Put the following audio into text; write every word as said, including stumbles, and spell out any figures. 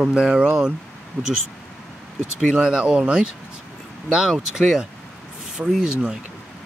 From there on, we just, it's been like that all night. Now it's clear, freezing like.